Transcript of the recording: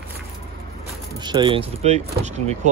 I'll show you into the boot, which can be quite